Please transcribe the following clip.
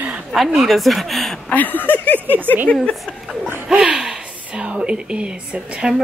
I need a. Excuse me. So it is September.